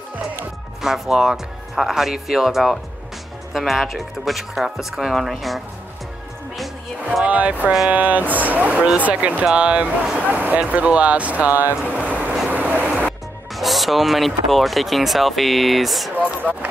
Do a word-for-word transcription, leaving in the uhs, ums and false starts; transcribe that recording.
For my vlog, how, how do you feel about the magic, the witchcraft that's going on right here? It's amazing. Bye, France, for the second time and for the last time. So many people are taking selfies.